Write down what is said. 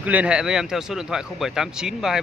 Cứ liên hệ với em theo số điện thoại 0789 32.